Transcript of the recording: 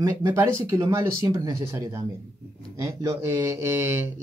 Me parece que lo malo siempre es necesario también.